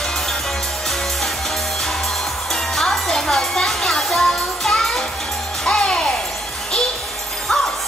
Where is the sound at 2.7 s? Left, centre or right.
Centre.